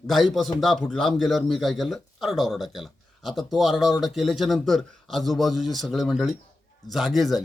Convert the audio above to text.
गाईपासून 10 फूट लांब गेल्यावर मी काय केलं, आरडाओरडा केला. आता तो आरडाओरडा केल्याच्या नंतर आजूबाजूची सगळे मंडळी जागे झाली.